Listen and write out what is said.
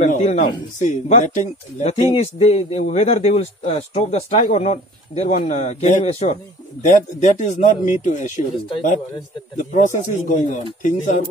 Till now. See, but the thing is, whether they will stop the strike or not, that one, can you assure? That is not me to assure you, but the process is going on. Things are.